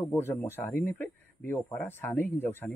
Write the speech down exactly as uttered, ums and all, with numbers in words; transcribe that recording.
गर्जन मुसाहारिनिफ्राय बे अफारा सानै हिन्जावसानि।